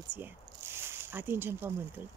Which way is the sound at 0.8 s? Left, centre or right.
Centre.